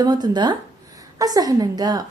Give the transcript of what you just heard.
అర్థమవుతుందా? అసహనంగా.